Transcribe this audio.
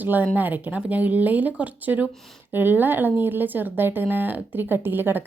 തന്നെ അരയ്ക്കണം. അപ്പോൾ ഞാൻ ഇള്ളയിൽ കുറച്ചൊരു ഇളനീരിൽ ചെറുതായിട്ട് ഇങ്ങനെ ഇത്തിരി കട്ടിയിൽ കിടക്കുന്ന.